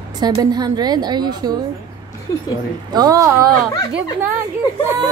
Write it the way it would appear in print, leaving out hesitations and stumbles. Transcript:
700? Are you sure? Sorry. Oh. Give na, give na.